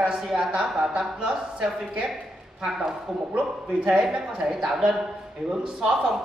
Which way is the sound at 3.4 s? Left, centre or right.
Right.